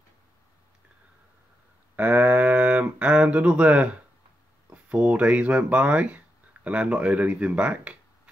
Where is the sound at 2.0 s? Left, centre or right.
Right.